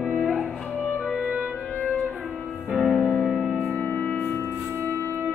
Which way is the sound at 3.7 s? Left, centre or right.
Left.